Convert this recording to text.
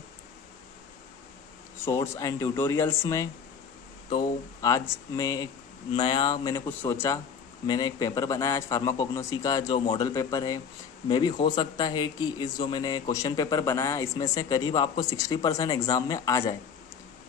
Shorts and tutorials में। तो आज मैं एक नया मैंने कुछ सोचा, मैंने एक पेपर बनाया आज फार्माकोग्नोसी का जो मॉडल पेपर है। मैं भी हो सकता है कि इस जो मैंने क्वेश्चन पेपर बनाया इसमें से करीब आपको 60% एग्ज़ाम में आ जाए।